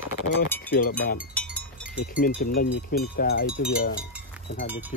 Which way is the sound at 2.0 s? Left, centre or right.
Left.